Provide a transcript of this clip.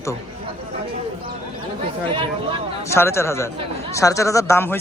তো 4,500, 4,500 দাম হয়েছে।